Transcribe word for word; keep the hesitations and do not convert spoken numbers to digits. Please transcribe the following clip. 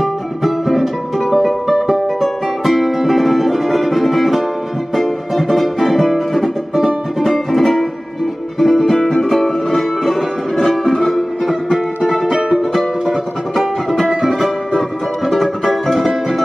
(no speech)